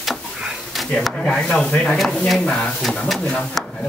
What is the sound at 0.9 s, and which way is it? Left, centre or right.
Speech, centre.